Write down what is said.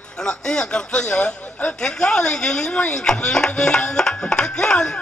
अना इयां करते ही है। अरे ठेके वाली गली में ही खड़ी मेरे यार, ठेके वाली।